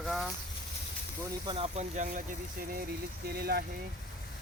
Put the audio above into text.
बघा, दोन्ही पण आपण जंगलाच्या दिशेने रिलीज केलेलं आहे.